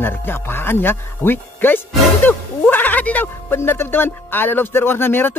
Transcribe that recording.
Menariknya apaan ya? Wih, guys, lihat itu. Wah, tidak benar teman-teman, ada lobster warna merah tuh.